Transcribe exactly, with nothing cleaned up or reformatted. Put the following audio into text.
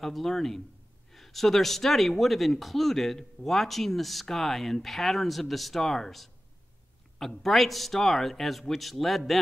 Of learning. So their study would have included watching the sky and patterns of the stars. A bright star as which led them.